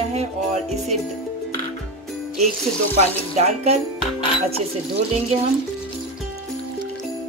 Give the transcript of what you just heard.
है और इसे 1 से 2 पानी डालकर अच्छे से धो लेंगे हम।